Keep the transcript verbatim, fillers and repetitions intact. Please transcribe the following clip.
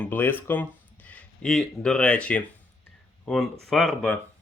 Блиском. І, до речі, он фарба.